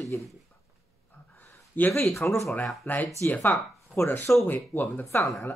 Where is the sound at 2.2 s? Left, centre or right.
Left.